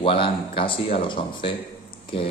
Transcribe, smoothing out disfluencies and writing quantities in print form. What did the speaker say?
Igualan casi a los 11 que